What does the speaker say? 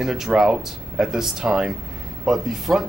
In a drought at this time, but the front